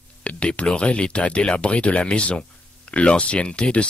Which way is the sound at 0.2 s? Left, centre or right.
Centre.